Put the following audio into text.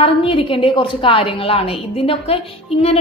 അറിഞ്ഞിരിക്കേണ്ട കുറച്ച് കാര്യങ്ങളാണ്. ഇതിനൊക്കെ ഇങ്ങനെ.